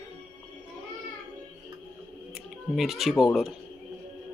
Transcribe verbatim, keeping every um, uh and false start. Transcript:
मिरची पावडर.